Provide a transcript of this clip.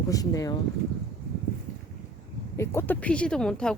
싶네요. 이 꽃도 피지도 못하고.